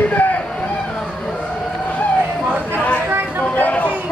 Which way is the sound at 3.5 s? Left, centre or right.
Left.